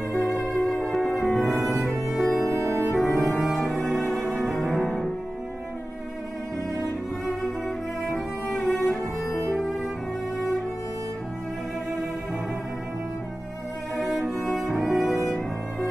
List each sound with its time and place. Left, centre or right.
0.5 s music: centre
1.6 s cello: centre
2.6 s music: right
2.9 s music: centre
7.2 s cello: centre
8.8 s music: centre
13.9 s cello: centre
15.0 s violin: centre